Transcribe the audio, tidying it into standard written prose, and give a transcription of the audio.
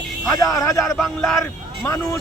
হাজার হাজার বাংলার মানুষ।